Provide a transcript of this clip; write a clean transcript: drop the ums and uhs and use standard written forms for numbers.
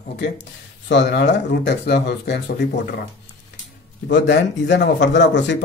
Okay, so அதனால் root X தான் whole ஸ்கொயர்னு சொல்லி போட்டுறேன். இப்போ தென் இதை நம்ம ஃபர்தராக ப்ரொசீட்.